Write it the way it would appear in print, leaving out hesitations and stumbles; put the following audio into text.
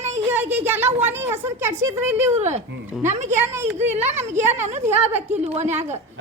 ಈಗೆಲ್ಲ ಓಣಿ ಹೆಸರು ಕೆಡ್ಸಿದ್ರು ಇಲ್ಲಿ ಇವ್ರು. ನಮಗೇನು ಇದು ಇಲ್ಲ, ನಮ್ಗೇನು ಅನ್ನೋದು ಹೇಳ್ಬೇಕು ಇಲ್ಲಿ ಓಣ್ಯಾಗ.